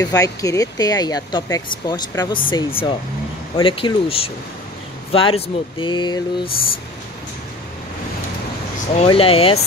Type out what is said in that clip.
Vai querer ter aí a Top Export para vocês, ó. Olha que luxo. Vários modelos. Olha essa.